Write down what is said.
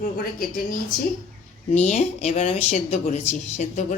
করে কেটে নিয়েছি, নিয়ে এবার আমি সেদ্ধ করেছি। সেদ্ধ করে।